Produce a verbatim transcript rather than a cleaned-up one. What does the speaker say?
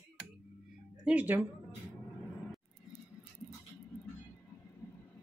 И ждем.